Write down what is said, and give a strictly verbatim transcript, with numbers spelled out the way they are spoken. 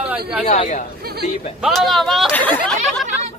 नहीं आ गया, डीप है। वाह वाह वाह।